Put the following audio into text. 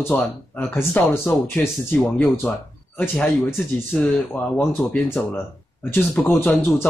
转，可是到的时候我却实际往右转，而且还以为自己是往左边走了，就是不够专注。